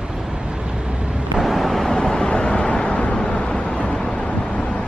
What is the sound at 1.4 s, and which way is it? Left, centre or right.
Vehicle, centre.